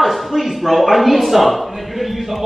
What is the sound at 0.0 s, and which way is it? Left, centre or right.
A man's voice, centre.